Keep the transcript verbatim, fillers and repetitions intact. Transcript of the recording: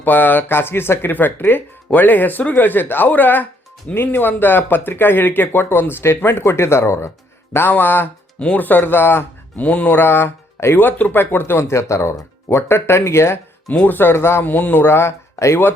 ಪ ಖಾಸಗಿ ಸಕ್ಕರೆ ಫ್ಯಾಕ್ಟ್ರಿ ಒಳ್ಳೆ ಹೆಸರು ಗಳಿಸೈತೆ. ಅವರ ನಿನ್ನೆ ಒಂದು ಪತ್ರಿಕಾ ಹೇಳಿಕೆ ಕೊಟ್ಟು ಒಂದು ಸ್ಟೇಟ್ಮೆಂಟ್ ಕೊಟ್ಟಿದ್ದಾರೆ ಅವರು. ನಾವು ಮೂರು ಸಾವಿರದ ಮುನ್ನೂರ ಐವತ್ತು ರೂಪಾಯಿ ಕೊಡ್ತೇವೆ ಅಂತ ಹೇಳ್ತಾರೆ ಅವರು. ಒಟ್ಟ ಟನ್ಗೆ ಮೂರು ಸಾವಿರದ ಮುನ್ನೂರ ಐವತ್ತು.